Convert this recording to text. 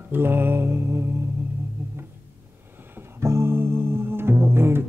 Love. Oh, in